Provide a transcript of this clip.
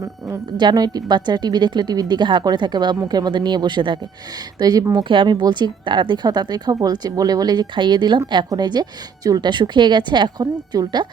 জানোই বাচ্চারা টিভি দেখলে টিভির দিকে হা করে থাকে বা মুখের মধ্যে নিয়ে বসে থাকে। তো এই যে মুখে আমি বলছি তাড়াতাড়ি খাও তাড়াতাড়ি খাও বলছে, বলে বলে যে খাইয়ে দিলাম। এখন এই যে চুলটা শুকিয়ে গেছে, এখন চুলটা।